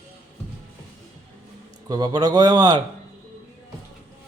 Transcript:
কই বাবাটা কই আমার?